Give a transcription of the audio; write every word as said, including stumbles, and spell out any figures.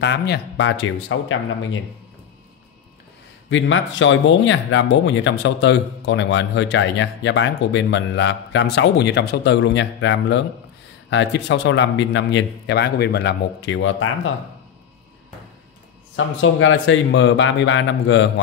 Tám nha, ba triệu sáu trăm năm mươi nghìn. Vinmax Joy bốn nha, RAM bốn một trăm sáu mươi tư, con này ngoại hình hơi trầy nha. Giá bán của bên mình là RAM sáu một trăm sáu mươi tư luôn nha, RAM lớn, à, chip sáu sáu lăm, pin năm nghìn, giá bán của bên mình là một triệu tám thôi. Samsung Galaxy M ba mươi ba năm G.